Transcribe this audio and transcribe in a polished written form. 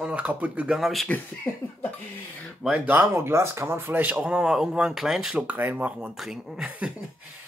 Auch noch kaputt gegangen, habe ich gesehen. Mein Damo-Glas kann man vielleicht auch noch mal irgendwann einen kleinen Schluck reinmachen und trinken.